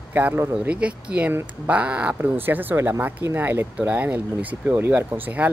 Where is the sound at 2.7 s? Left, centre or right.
Right.